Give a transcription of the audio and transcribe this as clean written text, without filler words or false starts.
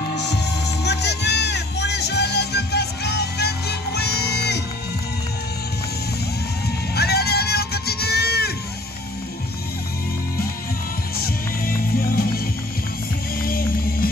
Continuez pour les Joëlettes de Pascan, faites du bruit. Allez, allez, allez, on continue.